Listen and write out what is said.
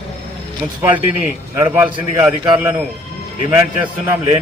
మున్సిపాలిటీని నడపాల్సిందిగా అధికారులను డిమాండ్ చేస్తున్నాం. లేని